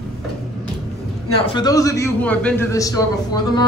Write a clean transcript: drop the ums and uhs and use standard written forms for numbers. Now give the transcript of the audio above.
Now, for those of you who have been to this store before, the